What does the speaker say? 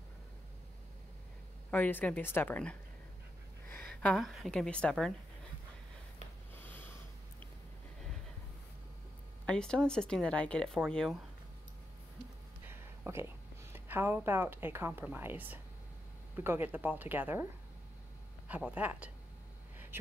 Or are you just going to be stubborn? Huh? Are you going to be stubborn? Are you still insisting that I get it for you? Okay, how about a compromise? We go get the ball together? How about that?